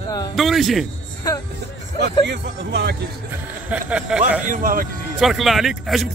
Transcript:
D'origine. واقفين في مراكش، واقفين في مراكش. تبارك الله عليك، عجبك.